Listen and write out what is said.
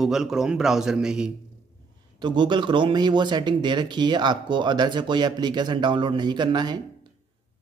Google Chrome browser में ही। तो Google Chrome में ही वो सेटिंग दे रखी है, आपको अदर से कोई एप्लीकेशन डाउनलोड नहीं करना है।